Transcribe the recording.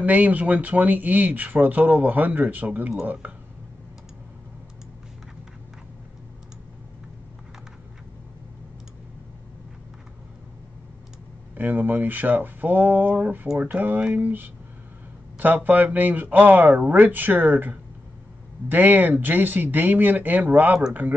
Names win 20 each for a total of 100, so good luck. And the money shot four times. Top 5 names are Richard, Dan, JC, Damien, and Robert.